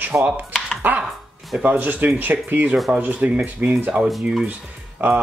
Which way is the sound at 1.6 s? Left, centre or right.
Right.